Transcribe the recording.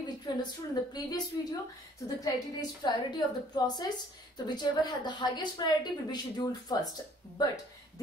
Which we understood in the previous video. So the criteria is priority of the process. So whichever has the highest priority will be scheduled first. But